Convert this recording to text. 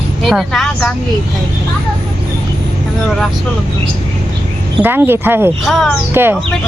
এটা না গাঙ্গেই খাই, আমি আবার আসল। গাঙ্গে থাহে? কে?